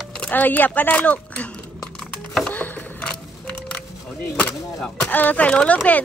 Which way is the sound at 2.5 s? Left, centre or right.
Left.